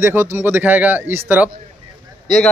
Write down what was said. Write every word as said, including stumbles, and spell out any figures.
देखो तुमको दिखाएगा इस तरफ ये गाड़ी।